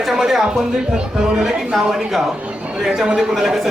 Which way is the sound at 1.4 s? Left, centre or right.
Centre.